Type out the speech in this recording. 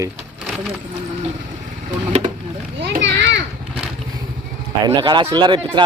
ఆయన కాడ చిల్లర ఇప్పించిన.